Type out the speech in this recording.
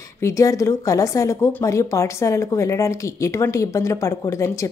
విద్యార్థులు కళాశాలకు మరియు పాఠశాలలకు వెళ్లడానికి ఎటువంటి ఇబ్బందులు పడకూడదని చెప్పారు.